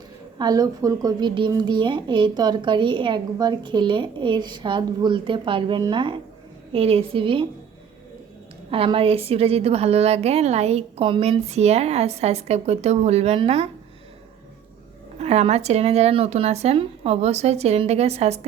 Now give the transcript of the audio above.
আলু, ফুলকপি, ডিম দিয়ে এই তরকারি একবার খেলে এর স্বাদ ভুলতে পারবেন না এই রেসিপি। আর আমার রেসিপিটা যদি ভালো লাগে like, comment, share আর সাবস্ক্রাইব করতেও ভুলবেন না। আর আমার চ্যানেলে যারা নতুন আছেন অবশ্যই চ্যানেলটাকে সাবস্ক্রাইব।